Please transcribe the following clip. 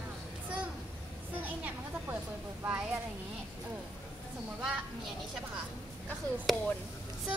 ซึ่งไอเนี่ยมันก็จะเปิดเปิดเปิดไว้อะไรอย่างงี้ เออ สมมติว่ามีอันนี้ใช่ปะคะ ก็คือโคนซึ่ง